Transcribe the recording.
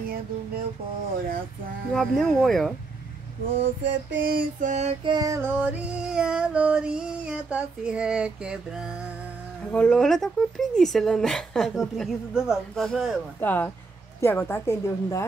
Do meu coração. Não abre nem o olho, ó. Você pensa que é lourinha, lourinha tá se requebrando. Agora Lola tá com preguiça, danada. Tá com preguiça danada, não tá, Joelma? Tá. E agora tá quem Deus não dá.